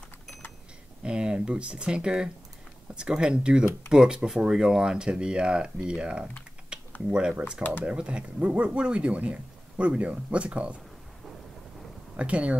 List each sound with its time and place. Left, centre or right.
1.0 s speech: centre
6.7 s typing: right
7.1 s speech: centre
12.2 s speech: right